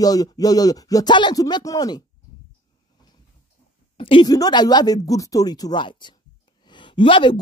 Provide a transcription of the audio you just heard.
Your talent to make money. If you know that you have a good story to write, you have a